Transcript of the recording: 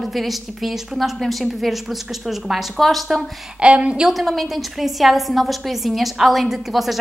De ver este tipo de vídeos, porque nós podemos sempre ver os produtos que as pessoas mais gostam. Eu ultimamente tenho experienciado assim novas coisinhas, além de que vocês já